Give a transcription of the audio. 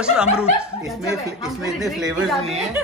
अमरूद। इसमें इतने फ्लेवर्स नहीं है।